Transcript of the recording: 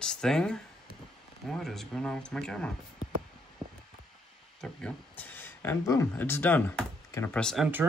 Thing. What is going on with my camera? There we go. And boom, it's done. Gonna press enter.